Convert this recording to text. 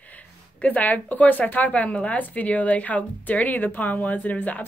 Because of course, I talked about in my last video, like how dirty the pond was, and it was